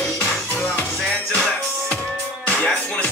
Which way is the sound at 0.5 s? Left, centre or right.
Centre.